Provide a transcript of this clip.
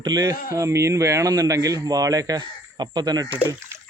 വീട്ടിൽ മീൻ വേണമെന്നുണ്ടെങ്കിൽ വാളയൊക്കെ അപ്പം തന്നെ ഇട്ടിട്ട്.